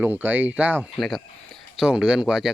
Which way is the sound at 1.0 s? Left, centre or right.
Centre.